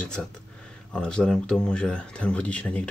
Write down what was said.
Ale vzhledem k tomu, že ten vodič není k